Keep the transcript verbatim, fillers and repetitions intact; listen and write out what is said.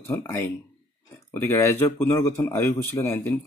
আইন। গতিকে ৰাজ্যৰ পুনৰ গঠন আয়োগ হৈছিলে নাইনটিন।